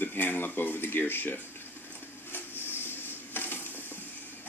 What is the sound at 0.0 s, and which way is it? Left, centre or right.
Speech, left.